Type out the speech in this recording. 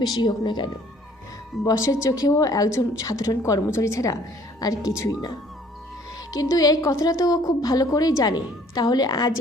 বেশি হোক না কেন, বসের চোখেও একজন সাধারণ কর্মচারী ছাড়া আর কিছুই না। কিন্তু এই কথাটা তো ও খুব ভালো করেই জানে। তাহলে আজ